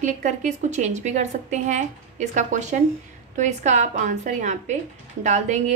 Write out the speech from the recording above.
Click करके इसको change भी कर सकते हैं इसका क्वेश्चन। तो इसका आप आंसर यहाँ पे डाल देंगे।